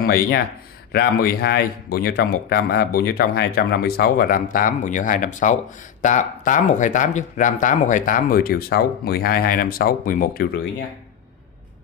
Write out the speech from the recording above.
Mỹ nha. RAM 12, bộ nhớ trong 100, bộ nhớ trong 256 và RAM 8, bộ nhớ 256. 8 128 chứ, RAM 8 128 10 triệu 6, 12 256 11 triệu rưỡi nha.